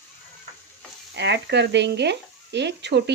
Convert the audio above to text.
add कर देंगे 1 छोटी